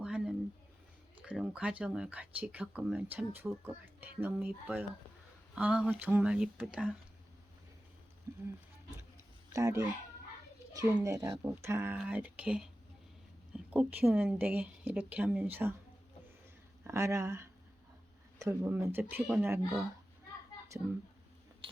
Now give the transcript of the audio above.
하는 그런 과정을 같이 겪으면 참 좋을 것 같아. 너무 이뻐요. 아, 정말 이쁘다. 딸이 기운 내라고 다 이렇게 꽃 키우는데 이렇게 하면서 알아 돌보면서 피곤한 거 좀.